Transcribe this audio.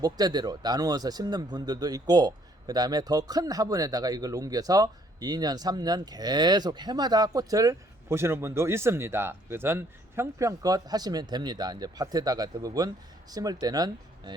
목재대로 나누어서 심는 분들도 있고, 그 다음에 더 큰 화분에다가 이걸 옮겨서 2년, 3년 계속 해마다 꽃을 보시는 분도 있습니다. 그것은 형편껏 하시면 됩니다. 이제 밭에다가 대부분 심을 때는.